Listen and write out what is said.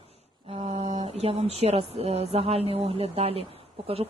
Я вам ще раз загальний огляд далі покажу.